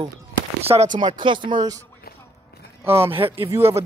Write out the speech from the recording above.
Shout out to my customers. If you ever